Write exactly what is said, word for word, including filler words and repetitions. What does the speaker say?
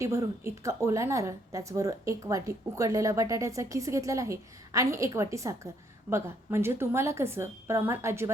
भरून इतका ओला नारळ, त्याचबरोबर एक वाटी उकडलेला बटाट्याचा किस घेतलेला आहे आणि एक वाटी साखर. बघा, म्हणजे तुम्हाला कसं प्रमाण अजिबात.